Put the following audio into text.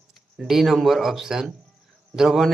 D নম্বর option, দ্রবণের।